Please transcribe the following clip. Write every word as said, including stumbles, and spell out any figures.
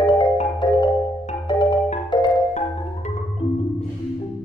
(no speech)